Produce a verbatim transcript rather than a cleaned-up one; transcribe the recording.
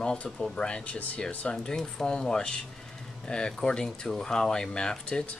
Multiple branches here. So I'm doing foam wash uh, according to how I mapped it.